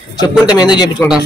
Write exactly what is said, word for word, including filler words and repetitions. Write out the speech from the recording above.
చెప్పుకుంటే మేము ఎందుకు చేయించుకుంటాం?